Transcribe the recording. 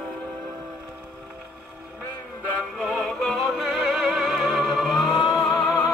Minden nóta.